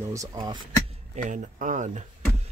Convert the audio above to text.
Those off and on.